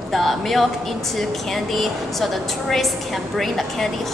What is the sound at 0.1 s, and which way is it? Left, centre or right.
A woman's voice, centre.